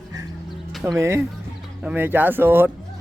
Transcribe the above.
อาเม อาเมจ๋าโสด